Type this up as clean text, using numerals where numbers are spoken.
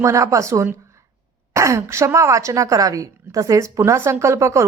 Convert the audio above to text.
मनापासून क्षमा वाचना करावी. तसेच पुन्हा संकल्प करू.